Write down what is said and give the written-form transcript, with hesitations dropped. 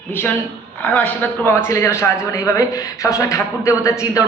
ভীষণ আরও আশীর্বাদ করবো আমার ছেলে যেন সারা জীবন এইভাবে সবসময় ঠাকুর দেবতার চিন্তা।